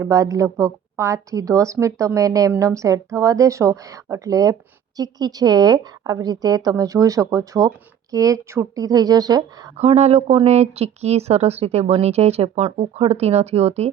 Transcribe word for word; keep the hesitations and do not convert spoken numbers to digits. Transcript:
બાદ લગભગ પાંચથી દસ મિનિટ તમે એને એમનેમ સેટ થવા દેશો એટલે ચીક્કી છે એ આવી રીતે તમે જોઈ શકો છો કે છૂટી થઈ જશે. ઘણા લોકોને ચીક્કી સરસ રીતે બની જાય છે પણ ઉખડતી નથી હોતી.